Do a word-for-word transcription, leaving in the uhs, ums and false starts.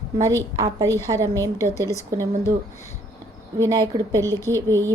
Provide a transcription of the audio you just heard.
మరి ఆ పరిహారం ఏమిటో తెలుసుకునే ముందు వినాయకుడి పెళ్ళికి వెయ్యి.